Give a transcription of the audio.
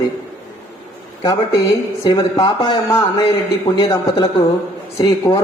కాబట్టి శ్రీమతి పాపాయమ్మ అన్నయ్య రెడ్డి పుణ్య దంపతులకు శ్రీ.